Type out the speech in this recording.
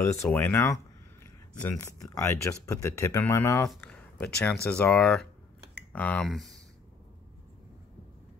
This away now, since I just put the tip in my mouth, but chances are,